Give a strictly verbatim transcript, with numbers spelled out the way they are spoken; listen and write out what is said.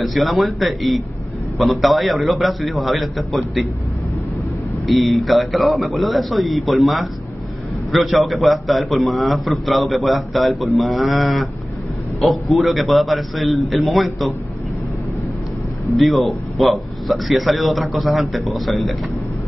Venció la muerte y cuando estaba ahí abrió los brazos y dijo: "Javier, esto es por ti". Y cada vez que lo veo me acuerdo de eso y por más rochado que pueda estar, por más frustrado que pueda estar, por más oscuro que pueda parecer el, el momento, digo: "Wow, si he salido de otras cosas antes, puedo salir de aquí".